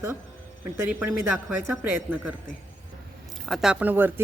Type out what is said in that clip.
पण तरी पण मी दाखवायचा प्रयत्न करते. आता आपण वरती.